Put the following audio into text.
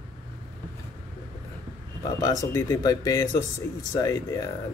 Papasok dito yung 5 pesos each side. Ayan.